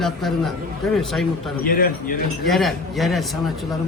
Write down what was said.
Evlatlarına, değil mi Sayın Muhtarım? Yerel. Yerel sanatçılarımız.